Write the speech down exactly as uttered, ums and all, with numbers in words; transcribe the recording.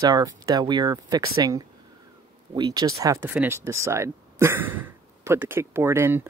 Are that we are fixing. We just have to finish this side. Put the kickboard in.